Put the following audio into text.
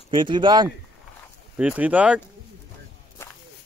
Petri Dank. Petri Dank.